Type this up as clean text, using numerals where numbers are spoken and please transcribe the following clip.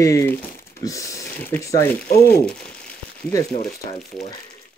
Exciting. Oh, you guys know what it's time for.